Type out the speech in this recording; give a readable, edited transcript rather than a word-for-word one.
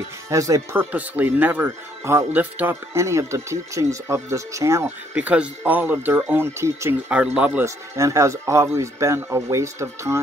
as they purposely never lift up any of the teachings of this channel, because all of their own teachings are loveless and has always been a waste of time.